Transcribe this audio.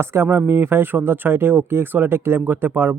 আজকে আমরা মিমিফাই সন্ধ্যা 6টায় OKX ওয়ালেটে ক্লেম করতে পারবো।